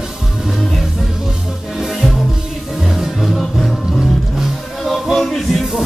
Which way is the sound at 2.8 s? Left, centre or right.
Centre.